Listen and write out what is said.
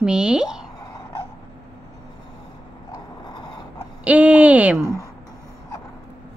Me. M.